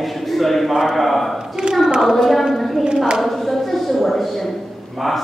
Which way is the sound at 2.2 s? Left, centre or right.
Centre.